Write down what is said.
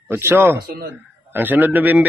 8. Sunod. Ang sunod November.